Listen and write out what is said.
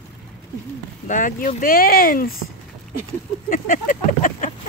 Baguio beans.